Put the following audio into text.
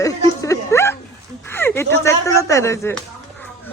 একটু চারটে যেতে রয়েছে।